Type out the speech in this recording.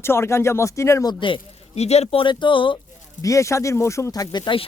Organza মসলিনের মধ্যে ঈদের পরে তো বিয়ে শাদির মৌসুম থাকবে, তাই।